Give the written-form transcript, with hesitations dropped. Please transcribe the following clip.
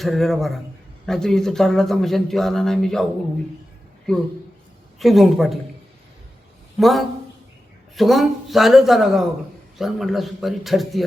ठरलेला बरा, नाहीतर इथं ठरला तमाशा आणि तो आला नाही म्हणजे अवघड होईल. तो सुधून पाटील. मग सुगंध चालत आला गावाकडं. चल म्हटलं, सुपारी ठरती.